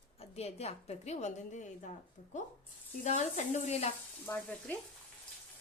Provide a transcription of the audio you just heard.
ಅದ್ದಿ ಅದ್ದಿ ಹಾಕ್ಬೇಕ್ರಿ, ಒಂದೊಂದೇ ಇದು ಹಾಕ್ಬೇಕು. ನಿಧಾನ ಸಣ್ಣ ಉರಿಯಲ್ಲಿ ಹಾಕ್ ಮಾಡ್ಬೇಕ್ರಿ.